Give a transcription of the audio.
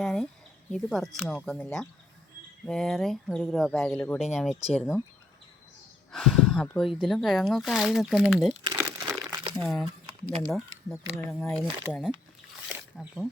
ഞാൻ ഇത് പറിച്ച് നോക്കുന്നില്ല, വേറെ ഒരു ഗ്രോ ബാഗിൽ കൂടി ഞാൻ വെച്ചിരുന്നു. അപ്പോൾ ഇതിലും കിഴങ്ങൊക്കെ ആയി നിൽക്കുന്നുണ്ട്. ഇതുണ്ടോ, ഇതൊക്കെ കിഴങ്ങായി നിൽക്കുകയാണ്. അപ്പോൾ.